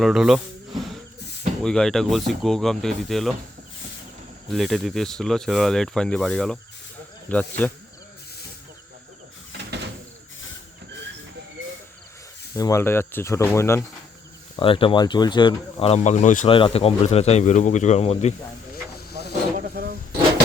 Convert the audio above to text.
Load হলো। ওই গাড়িটা গলসি গোগ্রাম থেকে দিতে এলো, লেটে দিতে এসেছিলো ছেলেরা, লেট ফাইন দিয়ে বাড়ি গেল, যাচ্ছে। এই মালটা যাচ্ছে ছোটো ময়নান। আর একটা মাল চলছে আরামবাগ নৈসরাই, রাতে কম্পিটিশন আছে, আমি বেরোবো কিছুক্ষণের মধ্যেই।